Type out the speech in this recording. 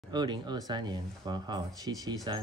2023年环号773。